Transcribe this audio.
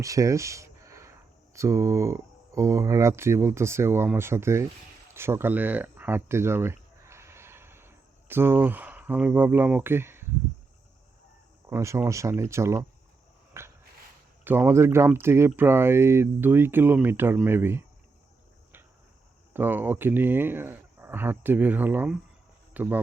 শেষ। তো ও রাত্রি বলতেছে ও আমার সাথে সকালে হাঁটতে যাবে। তো আমি ভাবলাম ওকে, কোনো সমস্যা নেই, চলো। তো আমাদের গ্রাম থেকে প্রায় 2 কিলোমিটার মেবি। তো ওকে নিয়ে হাঁটতে বের হলাম। তো।